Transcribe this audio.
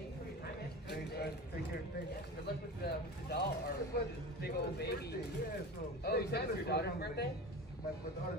Thanks, man. Take care. Thanks. Yeah, good luck with the doll or big old baby. Yeah, so. Oh, you said it's your daughter's birthday? My daughter.